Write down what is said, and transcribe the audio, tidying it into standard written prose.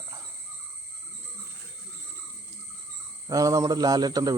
അതാണ് നമ്മുടെ ലാലേട്ടന്റെ.